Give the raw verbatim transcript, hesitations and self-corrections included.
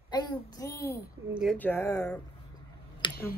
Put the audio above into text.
N G. Good job.